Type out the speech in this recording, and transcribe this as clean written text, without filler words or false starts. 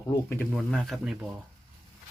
ลูกเป็นจำนวนมากครับในบ่อ